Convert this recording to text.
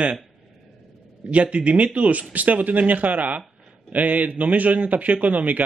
Για την τιμή τους πιστεύω ότι είναι μια χαρά. Νομίζω είναι τα πιο οικονομικά.